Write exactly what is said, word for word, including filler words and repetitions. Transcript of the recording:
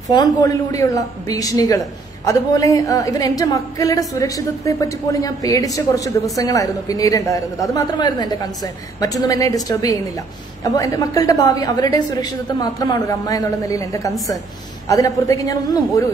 Phone കോളിലൂടെയുള്ള ഭീഷണികൾ, അതുപോലെ ഇവൻ എന്റെ മക്കളുടെ സുരക്ഷിതത്വത്തെ പറ്റി പോലും ഞാൻ പേടിച്ച കുറച്ച് ദിവസങ്ങളായിരുന്നു പിന്നീട് ഉണ്ടായിരുന്നത്. അത് മാത്രമായിരുന്നു എന്റെ കൺസേൺ, മറ്റൊന്നും എന്നെ ഡിസ്റ്റർബ് ചെയ്യുന്നില്ല. അപ്പോൾ എന്റെ മക്കളുടെ ഭാവി, അവരുടെ സുരക്ഷിതത്വം മാത്രമാണ് ഒരു അമ്മ എന്നുള്ള നിലയിൽ എന്റെ കൺസേൺ. അതിനപ്പുറത്തേക്ക് ഞാൻ ഒന്നും ഒരു